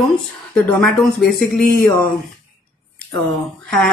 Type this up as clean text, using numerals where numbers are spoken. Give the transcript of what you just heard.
The dermatomes basically